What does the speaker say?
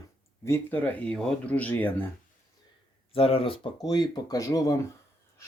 Віктора і його дружини. Зараз розпакую і покажу вам.